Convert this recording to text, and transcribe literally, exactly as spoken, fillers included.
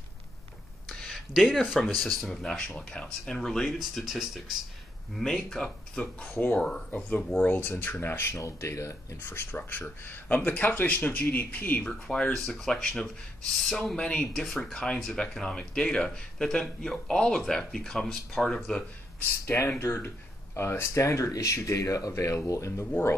Data from the system of national accounts and related statistics make up the core of the world's international data infrastructure. Um, the calculation of G D P requires the collection of so many different kinds of economic data that then you know, all of that becomes part of the standard, uh, standard issue data available in the world.